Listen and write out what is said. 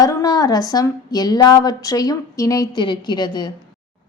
கருணா ரசம் எல்லாவற்றையும் இணைத்திருக்கிறது.